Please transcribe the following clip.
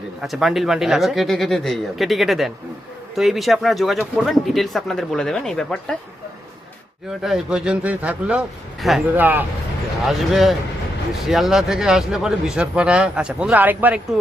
আচ্ছা, bundle bundle আছে, কেটে কেটে দেই আমি। কেটে কেটে দেন। তো এই বিষয়ে আপনারা যোগাযোগ করবেন, ডিটেলস আপনাদের বলে দেবেন এই ব্যাপারটা। ভিডিওটা এই পর্যন্তই থাকলো। হ্যাঁ। বন্ধুরা আসবে শিয়ালদা থেকে আসলে পরে বিশরপাড়া। আচ্ছা বন্ধুরা, আরেকবার একটু।